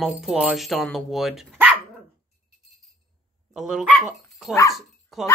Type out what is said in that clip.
Camouflaged on the wood. A little close.